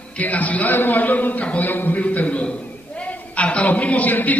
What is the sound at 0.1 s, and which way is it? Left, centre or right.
Speech, left.